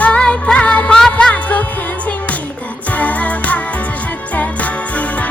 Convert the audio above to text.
Bye bye พร้อมกันทุกคืนที่มีแต่เธอพาจะชัดเจนทุกที